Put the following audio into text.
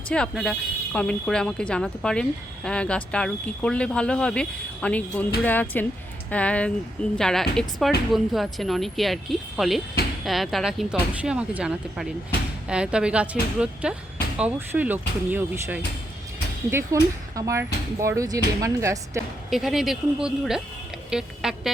আপনারা কমেন্ট করে আমাকে জানাতে পারেন গাছটা আরও কী করলে ভালো হবে। অনেক বন্ধুরা আছেন যারা এক্সপার্ট বন্ধু আছেন অনেকে আর কি ফলে, তারা কিন্তু অবশ্যই আমাকে জানাতে পারেন। তবে গাছের গ্রোথটা অবশ্যই লক্ষণীয় বিষয়। দেখুন আমার বড় যে লেমন গাছটা, এখানে দেখুন বন্ধুরা একটা।